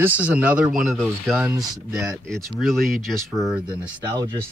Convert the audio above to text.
This is another one of those guns that it's really just for the nostalgia.